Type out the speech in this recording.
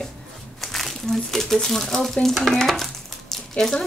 Let's get this one open here. Yeah, something